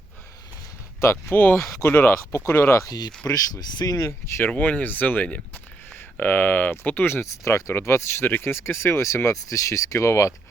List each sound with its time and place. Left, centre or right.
1.0 s speech: left
3.2 s speech: left
4.4 s speech: left
7.3 s speech: left
7.7 s speech: left